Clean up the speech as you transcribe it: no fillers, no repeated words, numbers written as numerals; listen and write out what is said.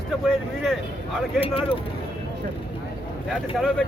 నష్టపోయేది మీరే, వాళ్ళకేం కాదు. లేకపోతే సెలవు.